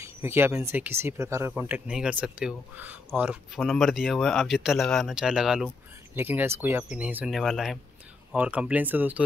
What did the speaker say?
क्योंकि आप इनसे किसी प्रकार का कांटेक्ट नहीं कर सकते हो। और फ़ोन नंबर दिया हुआ है, आप जितना लगाना चाहे लगा लो, लेकिन गाइस कोई आपकी नहीं सुनने वाला है। और कंप्लेन से दोस्तों।